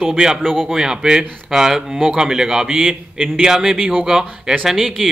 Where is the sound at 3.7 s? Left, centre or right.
Right.